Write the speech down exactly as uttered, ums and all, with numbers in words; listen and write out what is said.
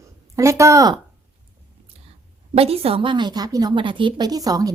และก็ ใบที่สองว่าไงคะพี่น้องวันอาทิตย์ใบที่สองเห็น